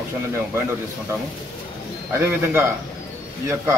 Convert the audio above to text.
సమక్షంలో మేము bind over చేసుకుంటాము. అదేవిధంగా ఈ యొక్క